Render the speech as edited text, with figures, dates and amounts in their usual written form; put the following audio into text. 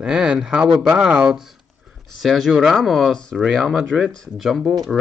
And how about Sergio Ramos, Real Madrid, Jumbo.